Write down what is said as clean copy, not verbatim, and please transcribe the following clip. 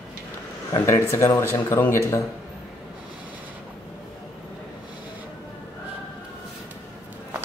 100चं conversion करून घेतलं.